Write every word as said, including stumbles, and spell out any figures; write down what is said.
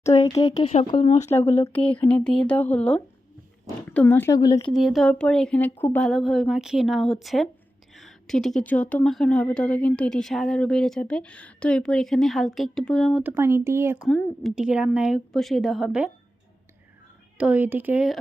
তো একে একে সকল মশলাগুলোকে এখানে দিয়ে দেওয়া হলো। তো মশলাগুলোকে দিয়ে দেওয়ার পরে এখানে খুব ভালোভাবে মাখিয়ে নেওয়া হচ্ছে। তো এটিকে যত মাখানো হবে তত কিন্তু এটি স্বাদ আরও বেড়ে যাবে। তো এরপর এখানে হালকা একটু পরিমাণ মতো পানি দিয়ে এখন এটিকে রান্নায় বসিয়ে দেওয়া হবে। তো এটিকে।